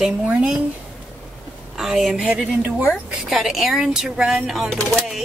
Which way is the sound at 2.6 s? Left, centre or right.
Centre.